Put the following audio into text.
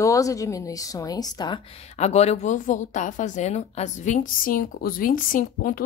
12 diminuições, tá? Agora, eu vou voltar fazendo os 25 pontos.